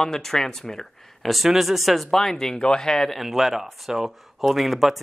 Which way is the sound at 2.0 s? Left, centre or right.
Centre.